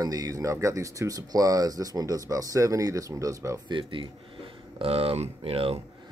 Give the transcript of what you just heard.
These, you know, I've got these two supplies. This one does about 70. This one does about 50. You know,